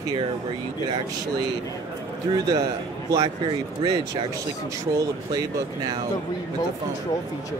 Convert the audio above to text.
Here where you could actually, through the BlackBerry Bridge, actually control the Playbook now the remote with the phone. Control feature.